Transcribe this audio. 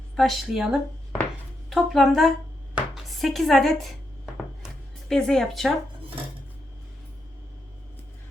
Başlayalım. Toplamda 8 adet beze yapacağım.